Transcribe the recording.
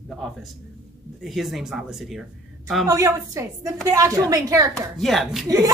The Office. His name's not listed here. Oh yeah, what's his face? The actual main character. Yeah.